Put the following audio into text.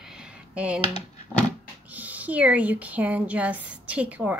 And here you can just tick or